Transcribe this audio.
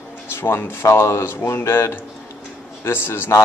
This one fellow is wounded. This is not